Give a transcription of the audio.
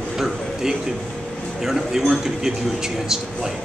Hurt, they weren't going to give you a chance to play.